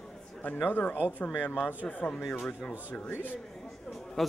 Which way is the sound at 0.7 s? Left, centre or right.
Left.